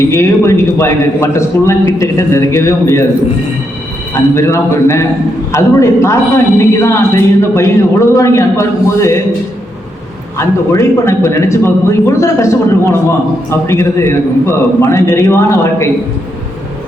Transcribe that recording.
எங்கேயோ போய் நிற்கப்பா. எங்களுக்கு மற்ற ஸ்கூல்லாம் கிட்ட கிட்ட நெருங்கவே முடியாது. அந்த மாதிரிலாம் போயிருந்தேன். அதனுடைய தாக்கம் இன்னைக்கு தான் தெரியும். இந்த பையன் இவ்வளோ தூரம் நீங்கள் அன்பாக இருக்கும்போது அந்த உழைப்பை நான் இப்போ நினச்சி பார்க்கும்போது இவ்வளோ தூரம் கஷ்டப்பட்டுருக்கோமோ அப்படிங்கிறது எனக்கு ரொம்ப மன நிறைவான வாழ்க்கை.